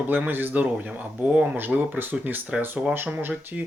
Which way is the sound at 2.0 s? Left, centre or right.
Right.